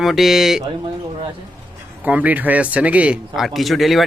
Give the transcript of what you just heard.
মোটামুটি কমপ্লিট হয়ে এসছে নাকি? আর কিছু ডেলিভারি।